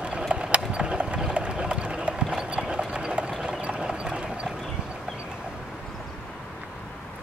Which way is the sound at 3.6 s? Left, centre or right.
Right.